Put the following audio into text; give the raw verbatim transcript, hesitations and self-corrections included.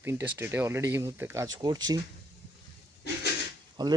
তিনটে স্টেটে অলরেডি এই মুহূর্তে কাজ করছি। অলরেডি।